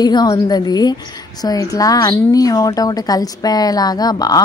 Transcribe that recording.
ఉంది అది. సో ఇట్లా అన్నీ ఒకటొకటి కలిసిపోయేలాగా బాగా.